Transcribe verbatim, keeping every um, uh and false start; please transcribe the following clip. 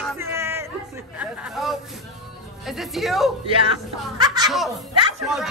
Oh, is this you? Yeah. Oh, that's